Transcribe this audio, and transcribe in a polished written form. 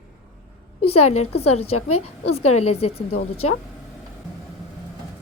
Üzerleri kızaracak ve ızgara lezzetinde olacak.